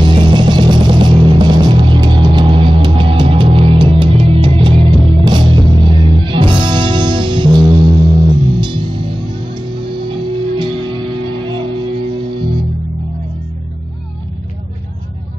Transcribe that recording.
(no speech)